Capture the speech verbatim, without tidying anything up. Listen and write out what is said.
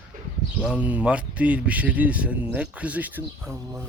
Lan Mart değil bir şey değil, sen ne kızıştın ama.